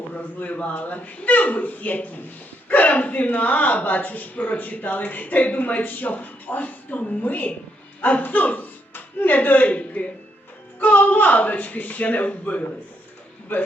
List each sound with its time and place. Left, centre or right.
0.1 s speech: left
13.5 s a man's voice: left